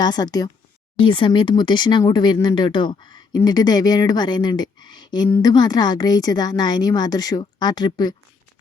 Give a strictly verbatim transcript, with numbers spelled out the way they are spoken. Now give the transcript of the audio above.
ആ സത്യം. ഈ സമയത്ത് മുത്തശ്ശൻ അങ്ങോട്ട് വരുന്നുണ്ട് കേട്ടോ. എന്നിട്ട് ദേവയാനിയോട് പറയുന്നുണ്ട്, എന്തുമാത്രം ആഗ്രഹിച്ചതാ നയനിയും ആദർശവും ആ ട്രിപ്പ്.